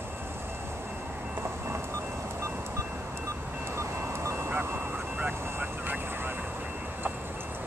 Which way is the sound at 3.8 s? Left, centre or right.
Right.